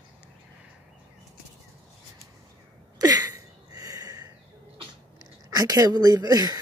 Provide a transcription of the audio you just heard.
I can't believe it.